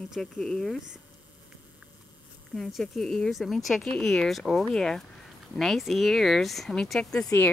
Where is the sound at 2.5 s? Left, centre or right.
Centre.